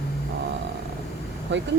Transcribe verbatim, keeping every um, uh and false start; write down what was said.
어, 거의 끝.